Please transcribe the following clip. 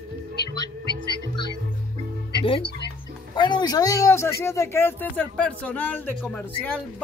Bien. Bueno, mis amigos, así es de que este es el personal de Comercial.